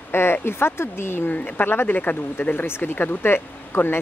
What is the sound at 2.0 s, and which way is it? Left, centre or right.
Speech, left.